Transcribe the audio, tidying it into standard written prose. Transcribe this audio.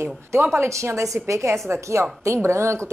Tem uma paletinha da SP que é essa daqui, ó. Tem branco,